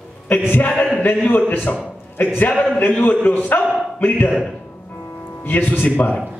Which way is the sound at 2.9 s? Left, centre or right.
Left.